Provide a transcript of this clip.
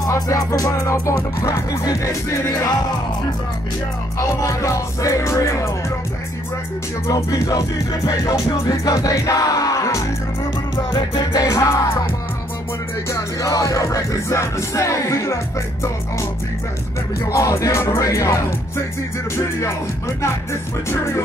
I'm down for running up on the crackers in that city. Oh, all my dogs stay real. You don't pay records, you gon' feed your teeth and pay your bills because they not. They think they high. All your records sound the same. Look at that fake thug R&B rap scenario. All day on the radio. Same scenes in the video, but not this material.